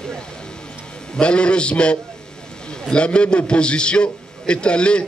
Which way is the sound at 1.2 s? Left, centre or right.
Left.